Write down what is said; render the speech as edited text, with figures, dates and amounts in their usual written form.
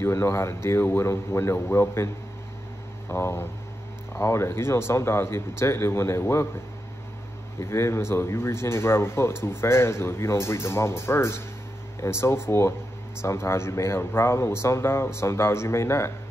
You'll know how to deal with them when they're whelping. All that. Because, you know, some dogs get protected when they're whelping. You feel me? So if you reach in and grab a pup too fast, or if you don't greet the mama first, and so forth, sometimes you may have a problem with some dogs, some dogs you may not.